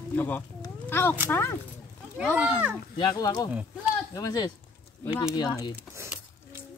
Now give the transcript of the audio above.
Apa? Ah, Okta. Oh, Ya aku. Ya Mas Sis. Oh, iki anak iki.